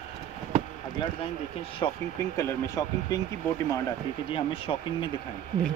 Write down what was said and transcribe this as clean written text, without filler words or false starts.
अगला डिज़ाइन देखें, shocking pink colour में। शॉकिंग पिंक की बहुत डिमांड आती है कि जी हमें शॉकिंग में दिखाएं।